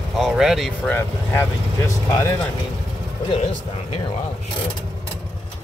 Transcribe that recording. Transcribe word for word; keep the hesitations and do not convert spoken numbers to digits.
Already for having just cut it. I mean, look at this down here. Wow, shit.